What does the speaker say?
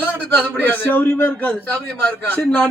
பேச முடியாது. சௌரியமா இருக்காது. சௌரியமா இருக்கா? சரி, நான்.